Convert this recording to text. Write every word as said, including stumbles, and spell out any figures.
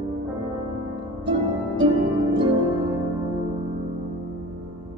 (no speech)